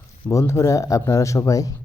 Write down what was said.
বন্ধুরা, আপনারা সবাই।